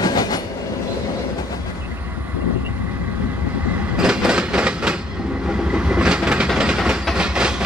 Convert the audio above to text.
(no speech)